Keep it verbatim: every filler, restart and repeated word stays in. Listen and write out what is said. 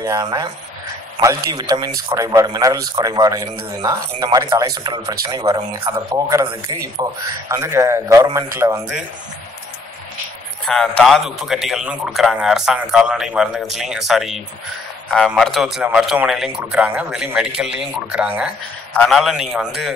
தேவையான multi vitamins குறைபாடு, minerals குறைபாடு இருந்ததுன்னா இந்த மாதிரி தலை சுற்றல் பிரச்சனை வருங்க. அதை போக்குறதுக்கு இப்போ வந்து கவர்மெண்ட்டில் வந்து தாது உப்பு கட்டிகள்னு கொடுக்குறாங்க. அரசாங்க கால்நடை மருந்தகத்துலேயும் சாரி மருத்துவத்தில் மருத்துவமனையிலையும் கொடுக்குறாங்க, வெளி மெடிக்கல்லையும் கொடுக்குறாங்க. அதனால் நீங்கள் வந்து.